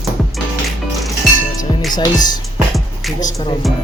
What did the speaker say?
અચ્છા, એની size fix કરવામાં.